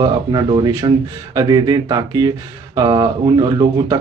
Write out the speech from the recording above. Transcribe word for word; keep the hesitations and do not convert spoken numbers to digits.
अपना डोनेशन दे दें ताकि उन लोगों तक।